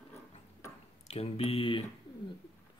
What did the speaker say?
Can be.